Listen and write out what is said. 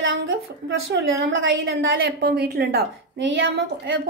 നമുക്ക് പ്രശ്നമില്ല, നമ്മളെ കയ്യിൽ എന്തായാലും എപ്പം വീട്ടിലുണ്ടാവും. നെയ്യാകുമ്പോൾ.